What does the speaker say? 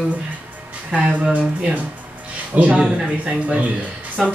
Have a job and everything, but